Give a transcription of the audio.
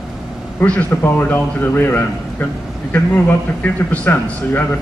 Pushes the power down to the rear end. You can move up to 50%, so you have a